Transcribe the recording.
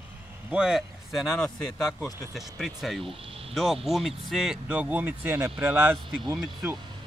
Boje se nanose tako što se špricaju do gumice, ne prelaziti gumicu.